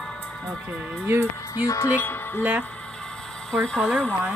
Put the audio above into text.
Okay, you click left for color 1.